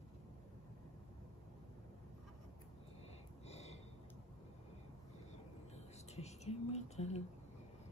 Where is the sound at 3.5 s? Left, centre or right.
Left.